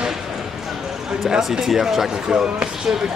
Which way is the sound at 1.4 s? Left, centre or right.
Centre.